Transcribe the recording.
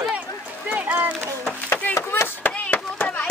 Nee, kom eens. Nee, ik wil het hebben.